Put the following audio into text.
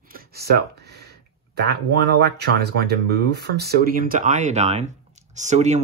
So that one electron is going to move from sodium to iodine. Sodium